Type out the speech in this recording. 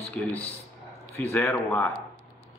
Que eles fizeram lá.